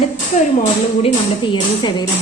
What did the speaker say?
അടുത്തൊരു മോഡലും കൂടി നമ്മുടെ ഇയറിംഗ്സ് അവൈലബിൾ.